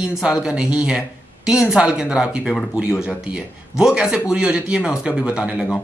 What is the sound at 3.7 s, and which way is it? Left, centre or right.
A man's voice, centre.